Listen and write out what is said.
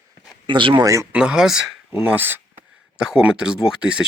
Нажимаємо на газ. У нас тахометр з 2000.